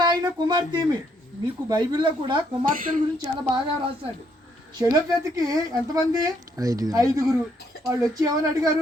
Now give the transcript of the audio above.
ఆయన కుమార్తె ఏమి? మీకు బైబిల్లో కూడా కుమార్తెల గురించి చాలా బాగా రాశాడు. షెలోఫెత్కి ఎంతమంది? ఐదుగురు. వాళ్ళు వచ్చి ఏమని అడిగారు?